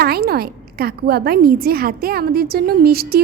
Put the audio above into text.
তাই নয়, কাকু আবার নিজে হাতে আমাদের জন্য মিষ্টি।